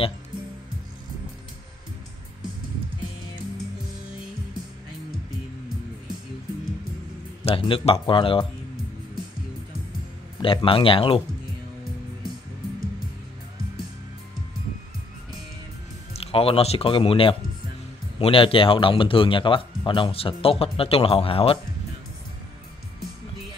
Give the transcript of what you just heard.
Đây, nước bọc của nó này các bác. Đẹp mãn nhãn luôn. Khó của nó sẽ có cái mũi neo. Mũi neo chè hoạt động bình thường nha các bác, hoạt động sẽ tốt hết, nói chung là hoàn hảo hết.